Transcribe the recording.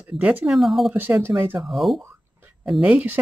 13,5 cm hoog en 9